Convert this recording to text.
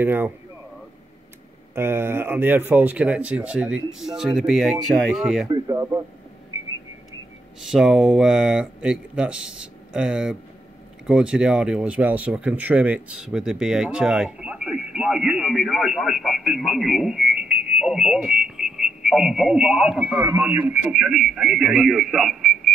Now, and the headphones connecting to the BHI here. So that's going to the audio as well, so I can trim it with the BHI. Like you, I mean, I passed in manual on both. On both, I prefer a manual clutch any day here, Sam.